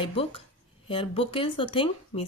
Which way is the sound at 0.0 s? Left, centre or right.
Centre.